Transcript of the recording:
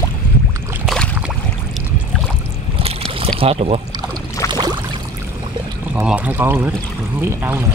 Chắc hết rồi quá. Còn một hai con nữa, mình không biết ở đâu nè.